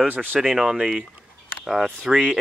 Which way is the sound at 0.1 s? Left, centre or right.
Right.